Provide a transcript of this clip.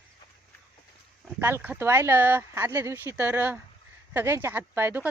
काल खत वाहिलं आदल्या दिवशी, तर सगळ्यांचे हातपाय दुखत.